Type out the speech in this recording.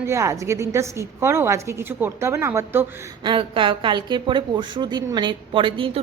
যে আজকে দিনটা স্কিপ করো, আজকে কিছু করতে হবে না, আমার তো কালকের পরে পরশু দিন মানে পরের দিন তো।